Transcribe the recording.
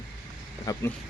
ครับนี่